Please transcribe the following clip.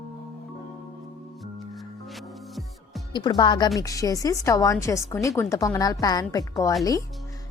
ఇప్పుడు బాగా మిక్స్ చేసి స్టవ్ ఆన్ చేసుకుని గుంత పొంగనాలు ప్యాన్ పెట్టుకోవాలి.